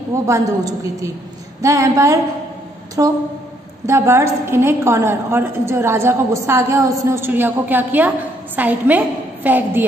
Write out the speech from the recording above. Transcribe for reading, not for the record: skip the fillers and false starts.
वो बंद हो चुकी थी। The emperor threw the birds in a corner, और जो राजा को गुस्सा आ गया, उसने उस चिड़िया को क्या किया, साइड में फेंक दिया।